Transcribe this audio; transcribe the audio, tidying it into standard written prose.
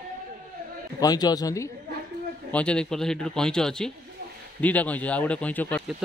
କଇଁଚ ଅଛନ୍ତି, କଇଁଚ ଦେଖିପାରୁଥିବେ, ସେଇଠି ଗୋଟେ କଇଁଚ ଅଛି, ଦୁଇଟା କଇଁଚ, ଆଉ ଗୋଟେ କଇଁଚ କେତେ।